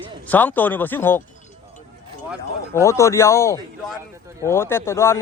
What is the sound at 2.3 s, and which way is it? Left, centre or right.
Speech, centre.